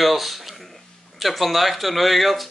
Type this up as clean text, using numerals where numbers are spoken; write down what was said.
Ik heb vandaag toernooi gehad.